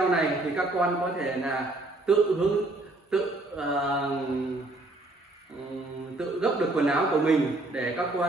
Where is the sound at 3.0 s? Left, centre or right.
Centre.